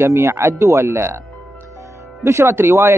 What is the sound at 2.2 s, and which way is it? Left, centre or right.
Speech, right.